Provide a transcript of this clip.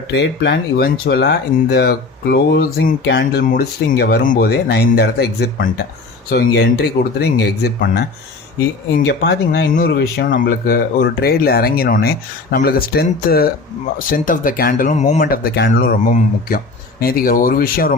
Trade plan இவென்ச்சுவலாக இந்த closing candle முடிச்சுட்டு இங்கே வரும்போதே நான் இந்த இடத்த எக்ஸிட் பண்ணிட்டேன். ஸோ இங்கே என்ட்ரி கொடுத்துட்டு இங்கே எக்ஸிட் பண்ணேன். இங்கே பார்த்தீங்கன்னா இன்னொரு விஷயம், நம்மளுக்கு ஒரு ட்ரேடில் இறங்கினோடனே நம்மளுக்கு strength of the கேண்டிலும் movement of the கேண்டிலும் ரொம்ப முக்கியம். நேற்றுக்கு ஒரு விஷயம்.